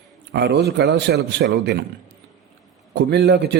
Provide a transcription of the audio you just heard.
ఆ రోజు కళాశాలకు సెలవు దినం. కుమిల్లాకు.